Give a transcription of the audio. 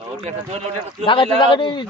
জায়গাতে জায়গাতে।